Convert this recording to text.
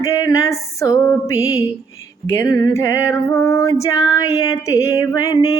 ഗണസോപി ഗന്ധർവോ ജായത്തെ വനേ.